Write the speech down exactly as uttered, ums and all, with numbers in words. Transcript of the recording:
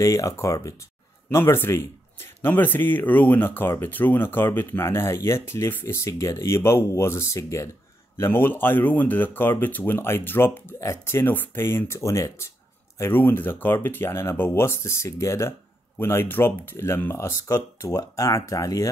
Lay a carpet. Number three. Number three، ruin a carpet. Ruin a carpet معناها يتلف السجادة، يبوظ السجادة. لما أقول I ruined the carpet when I dropped a tin of paint on it. I ruined the carpet يعني أنا بوظت السجادة when I dropped، لما أسقطت، وقعت عليها.